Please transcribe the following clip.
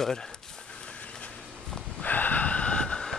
Good.